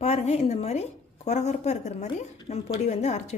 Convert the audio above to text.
பாருங்கள், இந்த மாதிரி கொரகொரப்பாக இருக்கிற மாதிரி நம்ம பொடி வந்து அரைச்சி.